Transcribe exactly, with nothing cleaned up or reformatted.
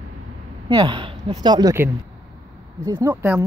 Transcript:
Yeah, let's start looking. It's not down.